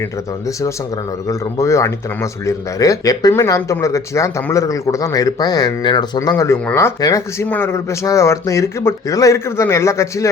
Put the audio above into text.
அப்படின்றத வந்து சிவசங்கரன் அவர்கள் ரொம்பவே அனித்தனமா சொல்லியிருந்தாரு. எப்பயுமே நாம் தமிழர் கட்சி தான், தமிழர்கள் கூட தான் நான் இருப்பேன், என்னோட சொந்தங்கள் இவங்கெல்லாம். எனக்கு சீமான் அவர்கள் பேசினா வருத்தம் இருக்கு, பட் இதெல்லாம் இருக்கிறது தானே எல்லா கட்சியிலும்.